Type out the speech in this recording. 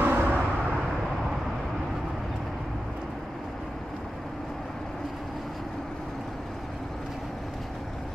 (no speech)